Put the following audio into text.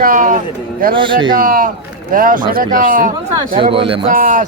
সেই মাছগুলো আসছে, বলে মাছ।